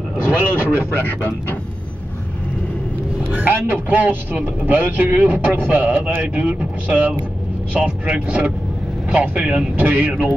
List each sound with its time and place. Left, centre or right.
0.5 s speech: right
3.3 s a man's voice: right
9.8 s a man's voice: right